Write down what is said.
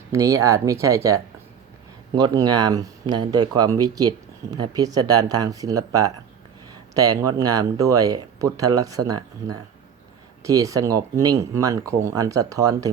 นี้อาจไม่ใช่จะ งดงามนะโดยความวิจิตรนะพิสดารทางศิลปะ แต่งดงามด้วยพุทธลักษณะนะ ที่สงบนิ่งมั่นคงอันสะท้อนถึง